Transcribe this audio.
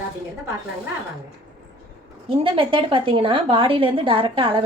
அப்படிங்கிறத பார்க்கலாங்களா? வாங்க. இந்த மெத்தட் பார்த்தீங்கன்னா பாடியிலேருந்து டைரெக்டாக அளவு.